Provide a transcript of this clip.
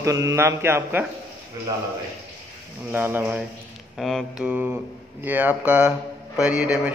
तो नाम क्या आपका? लाला भाई। लाला भाई। हाँ, तो ये आपका पैर ये डैमेज।